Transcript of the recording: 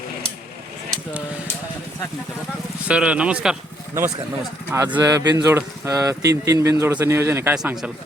Sir नमस्कार. नमस्कार नमस्कार. आज बिनजोड, तीन तीन बिनजोडचं नियोजन आहे, काय सांगशाल?